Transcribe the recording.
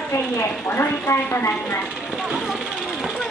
線へお乗り換えとなります。